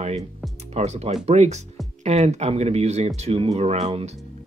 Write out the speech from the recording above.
My power supply breaks, and I'm going to be using it to move around.